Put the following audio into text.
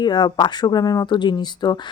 500 গ্রামের মতো জিনিস। তো।